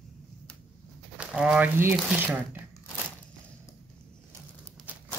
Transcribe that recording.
और ये इसकी शर्ट है।